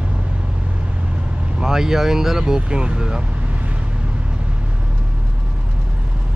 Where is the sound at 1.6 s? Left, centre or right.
Centre.